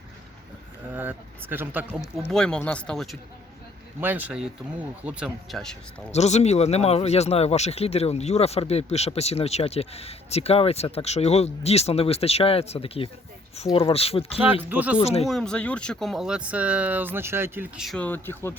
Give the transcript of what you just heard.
Скажімо так, обойма в нас стала чуть менше, і тому хлопцям чаще стало. Зрозуміло, нема, я знаю ваших лідерів. Юра Фарбій пише постійно в чаті, цікавиться, так що його дійсно не вистачає. Це такий форвард швидкий, Так, дуже потужний. сумуємо за Юрчиком, але це означає тільки, що ті хлопці,